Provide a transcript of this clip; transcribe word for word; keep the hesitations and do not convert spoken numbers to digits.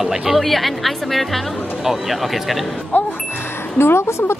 I like it. Oh yeah, and ice americano. Oh yeah, okay, let's get it. Oh, dulu aku sempet.